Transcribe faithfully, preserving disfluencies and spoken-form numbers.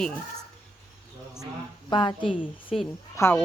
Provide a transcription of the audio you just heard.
ปลาจี่สิ้นเผา.